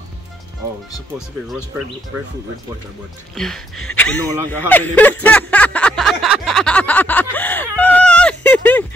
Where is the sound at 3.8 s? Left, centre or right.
Centre.